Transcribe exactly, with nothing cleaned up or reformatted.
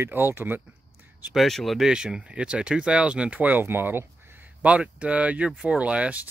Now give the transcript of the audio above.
Ultimate Special Edition. It's a two thousand twelve model. Bought it uh, year before last.